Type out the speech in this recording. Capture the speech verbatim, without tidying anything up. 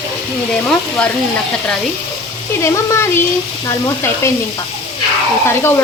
ఇదేమో వరుణ్ నక్షత్రాది, ఇదేమో మాది. ఆల్మోస్ట్ అయిపోయింది ఇంకా. ఇది సరిగా.